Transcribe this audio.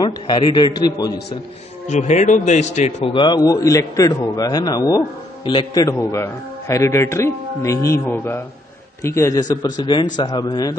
Not hereditary position. जो head of the state होगा वो इलेक्टेड होगा, है ना, वो इलेक्टेड होगा, हेरिडेटरी नहीं होगा, ठीक है। जैसे प्रेसिडेंट साहब हैं।